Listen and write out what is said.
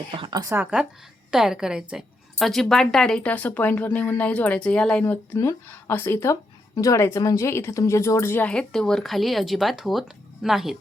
पहा, असा आकार तयार करायचा आहे. अजिबात डायरेक्ट असं पॉईंटवर नेऊन नाही जोडायचं, या लाईनवर नेऊन असं इथं जोडायचं, म्हणजे इथं तुमचे जोड जे आहेत ते वर खाली अजिबात होत नाहीत.